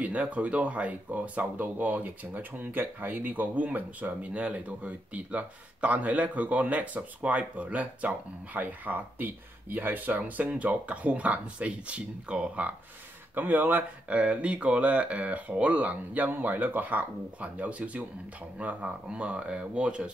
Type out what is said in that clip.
然咧佢都係個受到個疫情嘅衝擊，喺呢個 roaming 上面咧嚟到去跌啦，但係咧佢個 net subscriber 咧就唔係下跌，而係上升咗94,000個嚇。咁樣咧，呢個咧可能因為咧個客戶群有少少唔同啦嚇，咁啊Rogers。